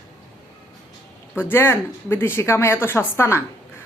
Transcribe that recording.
বুঝছেন? বিদেশি কামাই এত সস্তা না।